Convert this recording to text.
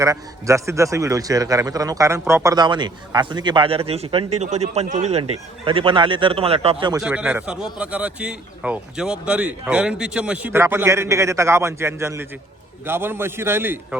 करा, जास्तीत जास्त व्हिडिओ शेअर करा मित्रांनो, कारण प्रॉपर दावण आहे. असं नाही की बाजाराच्या दिवशी कंटिन्यू कधी पण 24 घंटे कधी पण आले तर तुम्हाला टॉपच्या म्हशी भेटणार आहेत. सर्व प्रकाराची जबाबदारी, गॅरंटीच्या म्हशी. तर आपण गॅरंटी काय देता गाभांची आणि जनलीची? गाभण म्हशी राहिली.